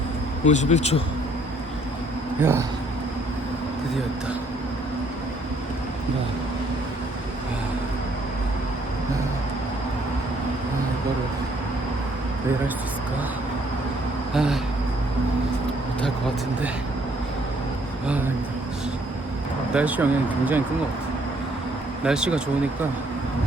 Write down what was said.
51초. 야, 드디어 했다. 나, 이거를 매일 할 수 있을까? 아, 못할 것 같은데. 아, 힘들어. 씨. 날씨 영향이 굉장히 큰 것 같아. 날씨가 좋으니까.